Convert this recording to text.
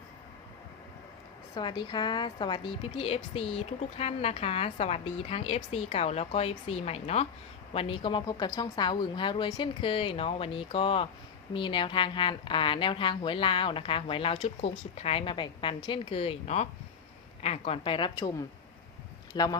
สวัสดีค่ะ สวัสดีพี่พี่ FC ทุกๆท่านนะคะ สวัสดีทั้ง FC เก่าแล้วก็ FC ใหม่เนาะวันนี้ก็มาพบกับช่องสาวหวึงพารวยเช่นเคยเนาะวันนี้ก็มีแนวทางหวยลาวนะคะหวยลาวชุดโค้งสุดท้ายมาแบ่งปันเช่นเคยเนาะ ก่อนไปรับชม เรามา